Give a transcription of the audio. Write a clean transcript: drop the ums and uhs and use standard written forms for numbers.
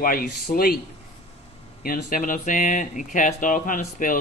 While you sleep. You understand what I'm saying? And cast all kind of spells.